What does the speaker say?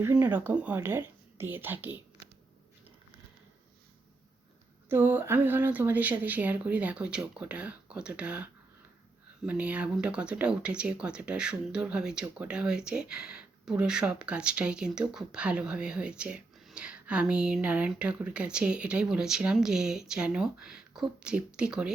বিভিন্ন রকম অর্ডার দিয়ে থাকি। তো আমি ভাবলাম তোমাদের সাথে শেয়ার করি। দেখো যজ্ঞটা কতটা, মানে আগুনটা কতটা উঠেছে, কতটা সুন্দরভাবে যজ্ঞটা হয়েছে। পুরো সব কাজটাই কিন্তু খুব ভালোভাবে হয়েছে। আমি নারায়ণ ঠাকুরের কাছে এটাই বলেছিলাম যে যেন খুব তৃপ্তি করে।